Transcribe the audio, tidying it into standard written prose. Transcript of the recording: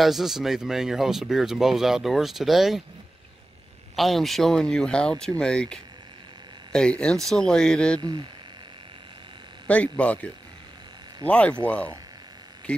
Guys, this is Nathan Main, your host of Beards and Bows Outdoors. Today, I am showing you how to make a insulated bait bucket, Livewell. Keep